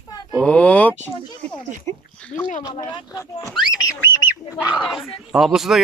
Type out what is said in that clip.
Hop. Bilmiyorum ama. Ablası da.